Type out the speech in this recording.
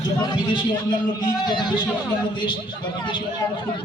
যখন বিদেশি অন্যান্য লিগ বা বিদেশি অন্যান্য দেশ বা বিদেশি অন্যান্য ফুটবল।